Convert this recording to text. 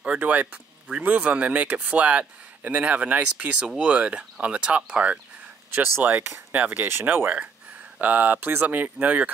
Or do I remove them and make it flat and then have a nice piece of wood on the top part, just like Navigation Nowhere? Please let me know your